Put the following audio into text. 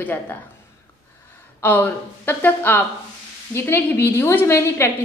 जाता। और तब तक आप जितने भी वीडियोज मैंने प्रैक्टिस।